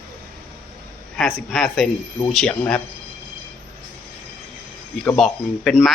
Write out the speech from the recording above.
55 เซนรูเฉียงนะครับ อีกกระบอกหนึ่งเป็นไม้